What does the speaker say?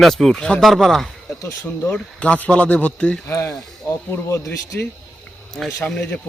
দিনাজপুর। সর্দারপাড়া। এত সুন্দর গাছপালা দিয়ে ভর্তি। হ্যাঁ, অপূর্ব দৃষ্টি। সামনে যে।